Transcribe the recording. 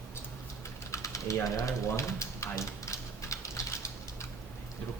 ARR1 I. 이렇게.